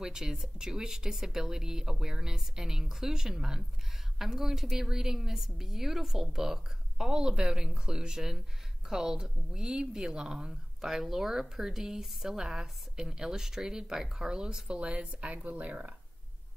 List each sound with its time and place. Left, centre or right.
0.0 s speech: centre